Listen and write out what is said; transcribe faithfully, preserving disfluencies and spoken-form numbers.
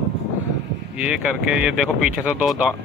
ये करके ये देखो पीछे से दो।